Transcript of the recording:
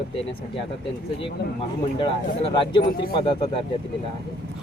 देण्यासाठी आता त्यांचं जे महामंडळ आहे त्याला राज्यमंत्री पदाचा दर्जा दिलेला आहे.